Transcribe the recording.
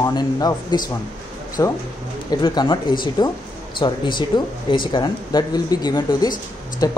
On end of this one. So it will convert DC to AC current that will be given to this step.